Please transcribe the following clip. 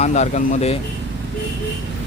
धारकांमध्ये.